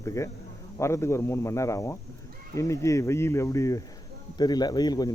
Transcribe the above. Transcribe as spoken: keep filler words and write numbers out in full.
வர்றதுக்கு ஒரு மூணு மணி நேரம் ஆகும். இன்றைக்கி வெயில் எப்படி தெரியல, வெயில் கொஞ்சம்.